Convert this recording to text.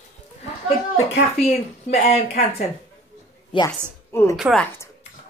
The cafe in Canton. Yes. Correct.